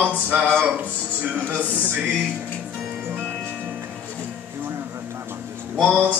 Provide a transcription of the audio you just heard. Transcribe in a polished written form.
Out to the sea. Once.